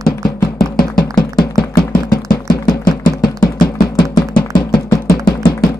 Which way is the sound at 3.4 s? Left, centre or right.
Left.